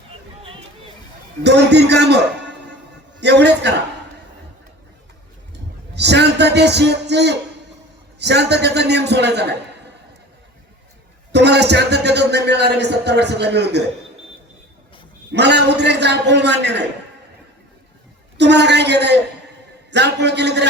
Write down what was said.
दोन तीन काम एवढेच करा. शांततेचा नियम सोडायचा नाही. तुम्हाला शांततेतच नाही मिळणार, मी 70 वर्षातला मिळून दिले. मला उद्रेक जाळपोळ मान्य नाही. तुम्हाला काय घेणं आहे? जाळपोळ केली तरी.